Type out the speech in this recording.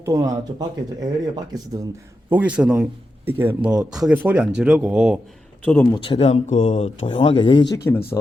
또나 저 밖에 저 area 밖에서든 여기서는 이게 뭐 크게 소리 안 지르고 저도 뭐 최대한 그 조용하게 예의 지키면서.